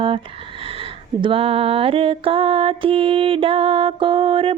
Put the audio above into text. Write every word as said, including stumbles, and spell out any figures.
દ્વારકાથી ડાકોર.